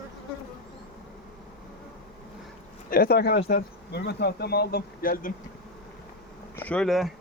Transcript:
Evet arkadaşlar, bölme tahtamı aldım, geldim. Şöyle.